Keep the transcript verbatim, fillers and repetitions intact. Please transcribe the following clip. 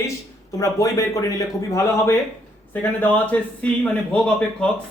তোমরা বই বের করে নিলে খুবই ভালো হবে। সেখানে দেওয়া আছে সি মানে ভোগ অপেক্ষক।